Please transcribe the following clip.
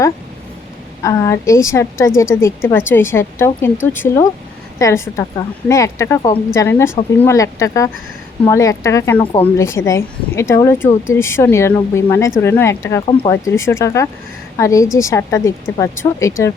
আর এই শার্টটা যেটা দেখতে পাচ্ছ, এই শার্টটাও কিন্তু ছিল 1300 টাকা, মানে 1 টাকা কম। জানি না শপিং মল 1 টাকা মলে 1 টাকা কেন কম রেখে দেয়। এটা হলো 3499, মানে ধরে নাও 1 টাকা কম, 3500 টাকা। আর এই যে শার্টটা দেখতে পাচ্ছ, এটার